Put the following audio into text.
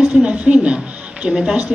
Στην Αθήνα και μετά στην